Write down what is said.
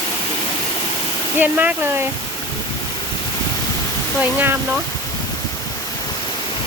เย็นมากเลย สวยงามเนาะ